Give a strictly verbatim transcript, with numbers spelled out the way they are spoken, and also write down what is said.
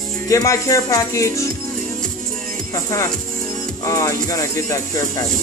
Get my care package. Haha. Uh, you're gonna get that care package.